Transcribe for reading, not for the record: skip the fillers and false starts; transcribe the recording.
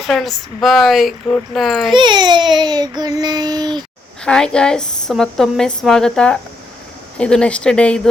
Friends, bye, good night. Good night. Hi guys, ಮತ್ತೊಮ್ಮೆ ಸ್ವಾಗತ. ಇದು ನೆಕ್ಸ್ಟ್ ಡೇ ಇದು.